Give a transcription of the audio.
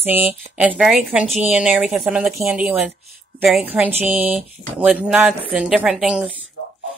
See, it's very crunchy in there because some of the candy was very crunchy with nuts and different things.